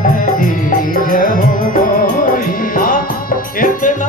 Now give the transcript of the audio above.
दीजहु मोहि। इतना।